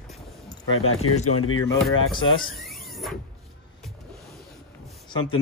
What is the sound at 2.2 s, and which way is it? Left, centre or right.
Speech, centre.